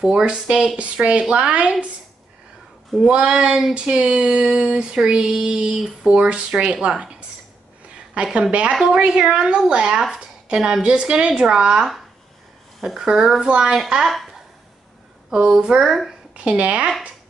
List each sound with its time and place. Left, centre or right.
0.1 s a woman's voice: right
0.4 s female singing: centre
0.7 s a woman's voice: right
3.0 s female singing: centre
6.2 s a woman's voice: centre
12.8 s female singing: centre
15.4 s female singing: centre
16.3 s a woman's voice: right